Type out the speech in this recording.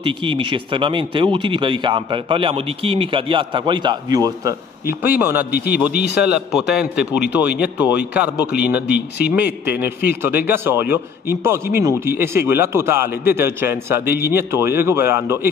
Chimici estremamente utili per i camper. Parliamo di chimica di alta qualità Würth. Il primo è un additivo diesel potente pulitore iniettori CarboClean D. Si immette nel filtro del gasolio, in pochi minuti esegue la totale detergenza degli iniettori recuperando